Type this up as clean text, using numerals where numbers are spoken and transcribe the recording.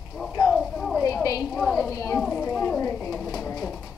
Go, go. Say thank you, Eloise.